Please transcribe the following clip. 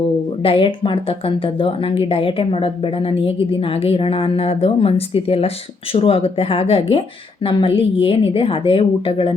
Diet ಮಾಡ್ತಕ್ಕಂಥದ್ದು, ನನಗೆ ಡಯಟೇ ಮಾಡೋದು ಬೇಡ, ನಾನು ಹೇಗಿದ್ದೀನಿ ಹಾಗೆ ಇರೋಣ ಅನ್ನೋದು ಮನಸ್ಥಿತಿ ಎಲ್ಲ ಶುರು ಆಗುತ್ತೆ. ಹಾಗಾಗಿ ನಮ್ಮಲ್ಲಿ ಏನಿದೆ ಅದೇ ಊಟಗಳನ್ನು.